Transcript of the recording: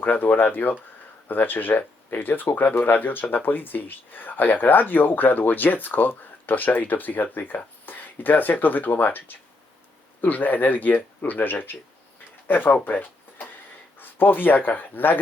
Ukradło radio, to znaczy, że jak dziecko ukradło radio, trzeba na policję iść. Ale jak radio ukradło dziecko, to trzeba iść do psychiatryka. I teraz jak to wytłumaczyć? Różne energie, różne rzeczy. EVP. W powijakach.